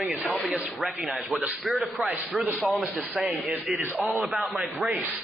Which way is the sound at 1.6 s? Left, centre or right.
Centre.